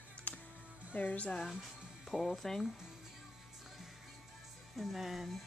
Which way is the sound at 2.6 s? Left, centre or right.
Centre.